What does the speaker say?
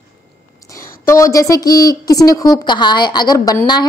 तो जैसे कि किसी ने खूब कहा है, अगर बनना है।